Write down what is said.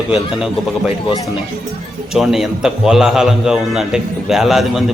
వెళ్తున్నాయి, ఇంకో పక్క బయటకు వస్తున్నాయి. చూడండి ఎంత కోలాహలంగా ఉందంటే వేలాది మంది.